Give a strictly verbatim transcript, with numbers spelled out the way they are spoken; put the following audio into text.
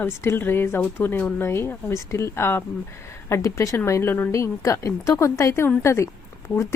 అవి still raise అవుతూనే ఉన్నాయి. అవి స్టిల్ ఆ డిప్రెషన్ మైండ్లో నుండి ఇంకా ఎంతో కొంత అయితే ఉంటుంది పూర్తి.